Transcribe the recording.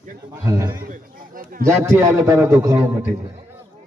હા, જ્યાંથી આવે તારો દુખાવો મટી જાય.